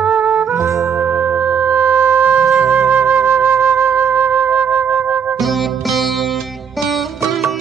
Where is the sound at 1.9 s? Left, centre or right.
Right.